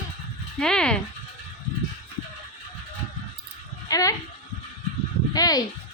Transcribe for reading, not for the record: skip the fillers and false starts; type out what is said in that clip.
হ্যাঁ, এই।